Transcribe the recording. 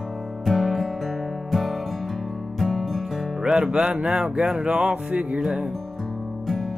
Right about now, got it all figured out.